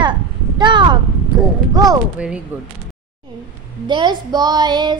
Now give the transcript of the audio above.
Talk. Go. Go. Very good. This boy is